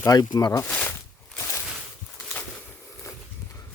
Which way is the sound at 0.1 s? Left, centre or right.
Left.